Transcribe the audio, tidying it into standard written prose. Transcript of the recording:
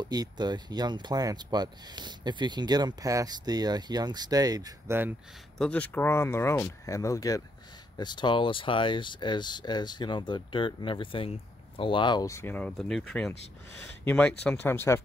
Eat the young plants, but if you can get them past the young stage, then they'll just grow on their own, and they'll get as tall, as high as you know, the dirt and everything allows, you know, the nutrients. You might sometimes have